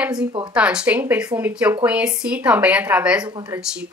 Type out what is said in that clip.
Menos importante, tem um perfume que eu conheci também através do Contratipo.